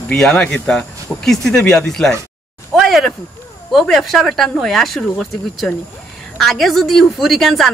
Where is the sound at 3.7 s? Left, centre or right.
Centre.